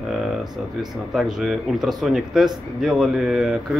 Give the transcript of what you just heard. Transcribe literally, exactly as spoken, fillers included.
Соответственно, также ультрасоник тест делали крыши.